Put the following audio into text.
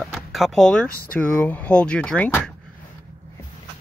Cup holders to hold your drink.